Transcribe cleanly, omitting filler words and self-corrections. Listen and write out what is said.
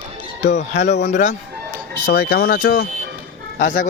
তো হ্যালো বন্ধুরা, সবাই কেমন আছো? আশা।